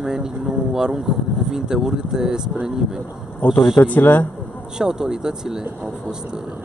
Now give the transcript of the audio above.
Nimeni nu aruncă cu cuvinte urâte spre nimeni. Autoritățile? Și autoritățile au fost.